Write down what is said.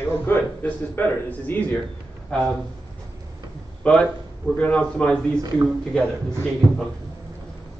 Oh, good, this is better, this is easier. But we're going to optimize these two together, this gating function.